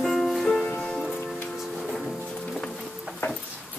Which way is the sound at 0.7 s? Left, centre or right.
Centre.